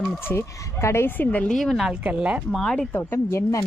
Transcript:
ஆரம்பித்து கடைசி இந்த லீவு நாட்களில் மாடி தோட்டம் என்ன.